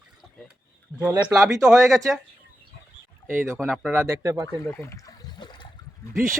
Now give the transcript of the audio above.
জলে প্লাবিত হয়ে গেছে। এই দেখুন, আপনারা দেখতে পাচ্ছেন, দেখুন।